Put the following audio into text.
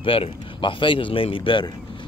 Better. My faith has made me better.